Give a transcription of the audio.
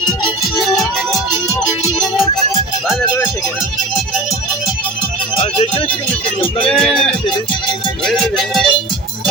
Ben de böyle çekerim. Ya zevkine çıkın dedim. Bunlar beni dedi. Öyle dedi.